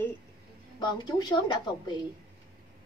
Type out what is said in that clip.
Bọn chúng sớm đã phòng bị.